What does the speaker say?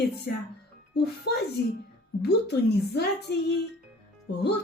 У фазі бутонізації.